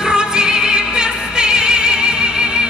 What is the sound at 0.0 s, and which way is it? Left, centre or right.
Music, centre.